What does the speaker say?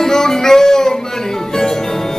Meu nome a ninguém.